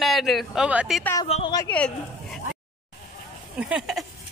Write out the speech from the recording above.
Ano? O, tita, bako ka ken.